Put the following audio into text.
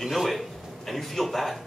You know it, and you feel bad.